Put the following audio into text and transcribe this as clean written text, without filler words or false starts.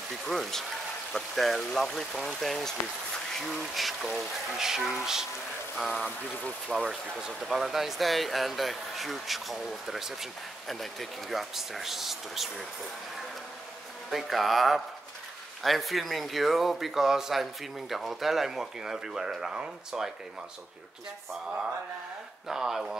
Big rooms, but the lovely fountains with huge goldfishes, beautiful flowers because of the Valentine's Day, and a huge hall of the reception. And I'm taking you upstairs to the swimming pool. Wake up. I'm filming you because I'm filming the hotel. I'm walking everywhere around, so I came also here to spa. No, I won't.